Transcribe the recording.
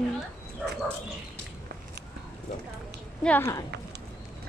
呢度行。